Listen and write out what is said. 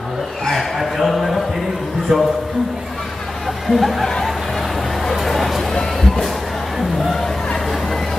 แตกกระเจิงเลยครับทีนี้คุณผู้ชม